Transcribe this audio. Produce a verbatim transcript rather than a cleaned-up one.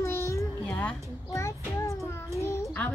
Yeah? What's your mommy? I